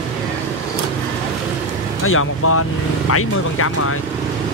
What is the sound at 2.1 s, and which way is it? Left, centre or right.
Speech, left.